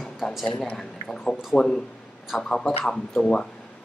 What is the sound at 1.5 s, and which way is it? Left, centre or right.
Speech, centre.